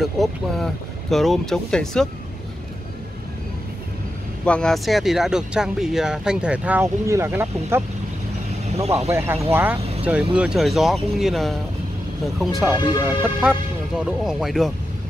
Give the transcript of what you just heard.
Được ốp chrome chống chảy xước. Và xe thì đã được trang bị thanh thể thao cũng như là cái nắp thùng thấp. Nó bảo vệ hàng hóa trời mưa trời gió cũng như là không sợ bị thất thoát do đỗ ở ngoài đường.